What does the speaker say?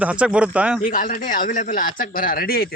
ಹಚ್ಚಕ್ ಬರುತ್ತಾ? ಈಗ already available, ಹಚ್ಚಕ್ ಬರ ರೆಡಿ ಐತಿ.